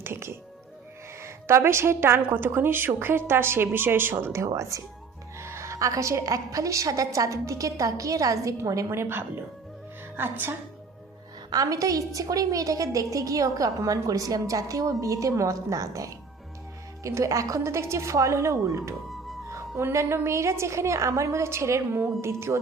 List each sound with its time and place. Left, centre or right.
0.0 s a woman's voice: right
8.9 s a woman's voice: right
11.5 s a woman's voice: right